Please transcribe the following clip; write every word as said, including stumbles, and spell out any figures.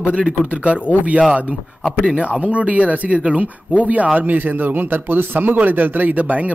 பதிலடி கொடுத்திருக்கார் ஓவியா அது அப்படின்னு அவங்களுடைய ரசிகர்களும் ஓவியா ஆர்மியை சேர்ந்தவர்களும் தற்போது சமூக வலைதளத்தில் இதை பயங்கர.